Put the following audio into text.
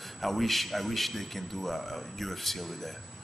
I wish they can do a UFC over there.